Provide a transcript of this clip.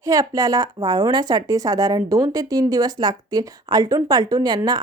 हे आपल्याला वाळवण्यासाठी साधारण 2 ते 3 दिवस लागतील. आलटून पालटून यांना.